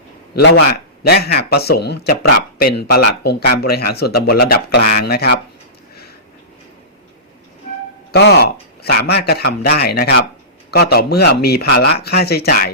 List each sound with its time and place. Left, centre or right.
0.4 s speech: left
8.1 s speech: left